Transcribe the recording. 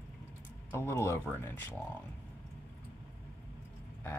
A little over an inch long.